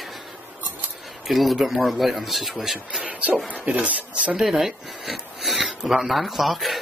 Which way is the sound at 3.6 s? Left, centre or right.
Right.